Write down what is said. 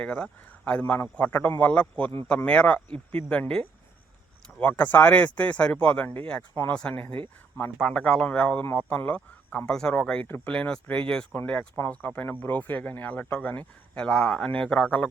కదా, అది మనం కొట్టడం వల్ల కొంతమేర ఇప్పిద్దండి. ఒక్కసారి వేస్తే సరిపోదండి ఎక్స్పోనస్ అనేది. మన పంటకాలం వ్యవధి మొత్తంలో కంపల్సరీ ఒక 5 ట్రిప్పులైనా స్ప్రే చేసుకోండి. ఎక్స్పోనస్ కాకపోయినా బ్రోఫియా కానీ అలర్టో కానీ ఇలా అనేక రకాల.